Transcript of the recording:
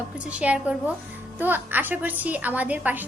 কিছু শেয়ার করব। তো আশা করছি আমাদের পাশে।